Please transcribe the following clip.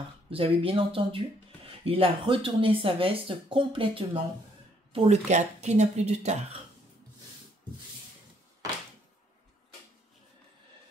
Vous avez bien entendu? Il a retourné sa veste complètement pour le 4 qui n'a plus de tare.